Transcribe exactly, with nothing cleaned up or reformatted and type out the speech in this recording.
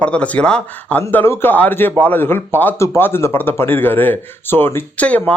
படத்தை ரசிக்கலாம். அந்த அளவுக்கு ஆர்ஜே பாலாஜிகள் பார்த்து பார்த்து இந்த படத்தை பண்ணியிருக்காரு. ஸோ நிச்சயமாக.